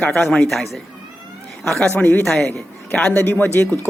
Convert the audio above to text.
આકાશવાણી થાય છે. આકાશવાણી એવી થાય કે આ નદીમાં જે કૂદકો.